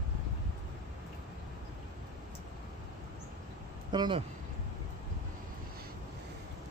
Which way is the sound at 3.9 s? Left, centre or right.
Centre.